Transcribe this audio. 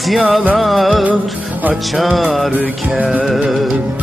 Yalar açarken.